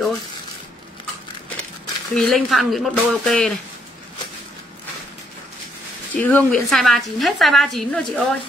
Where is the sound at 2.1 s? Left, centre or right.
Centre.